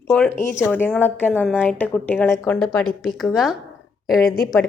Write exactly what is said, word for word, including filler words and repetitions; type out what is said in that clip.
അപ്പോൾ ഈ ചോദ്യങ്ങളൊക്കെ നന്നായിട്ട് കുട്ടികളെ കൊണ്ട് പഠിപ്പിക്കുക, എഴുതി പഠി.